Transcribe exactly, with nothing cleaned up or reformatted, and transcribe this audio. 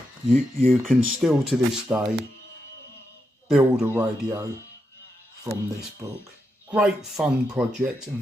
You, you can still to this day build a radio from this book. Great fun project.